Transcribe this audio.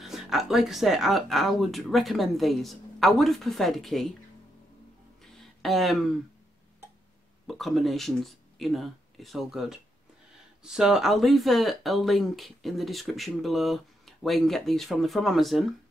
Like I say, I would recommend these. I would have preferred a key. But combinations, you know, it's all good. So I'll leave a link in the description below where you can get these from. They're from Amazon.